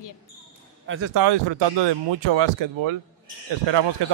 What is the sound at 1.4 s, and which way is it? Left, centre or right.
Speech, right.